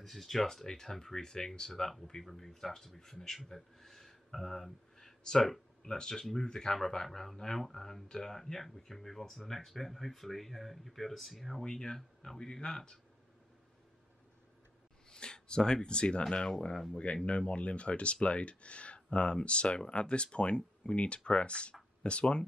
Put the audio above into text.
This is just a temporary thing, so that will be removed after we finish with it. So let's just move the camera back round now, and yeah, we can move on to the next bit, and hopefully you'll be able to see how we do that. So I hope you can see that now. We're getting no model info displayed. So at this point, we need to press this one.